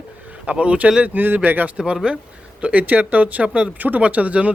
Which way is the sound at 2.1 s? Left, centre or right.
Right.